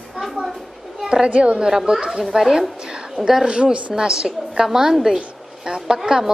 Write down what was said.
проделанную работу в январе, горжусь нашей командой. Пока